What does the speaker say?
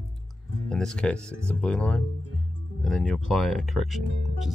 In this case, it's the blue line, and then you apply a correction, which is